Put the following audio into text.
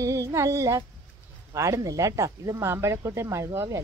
നല്ല പാടുന്നില്ല കേട്ടോ. ഇത് മാമ്പഴക്കൂട്ടം മൽഗോവയല്ല.